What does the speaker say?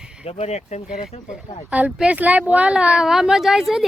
જબર એક્શન કરે છે પણ કાંઈ. અલ્પેશ લાય બોલ હવામાં જાય છે.